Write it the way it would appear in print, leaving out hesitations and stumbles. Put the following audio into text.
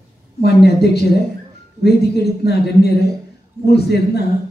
ಮಾನ್ಯ ಅಧ್ಯಕ್ಷರೇ, ವೇದಿಕೆ ಗಣ್ಯರೇ, ಮೂಲ ಸೇರಿನ.